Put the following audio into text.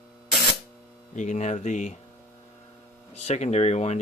You can have the secondary winding.